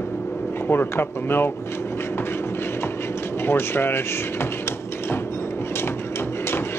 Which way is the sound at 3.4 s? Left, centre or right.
Left.